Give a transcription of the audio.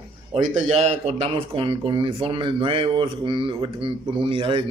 Ahorita ya contamos con uniformes nuevos, con unidades.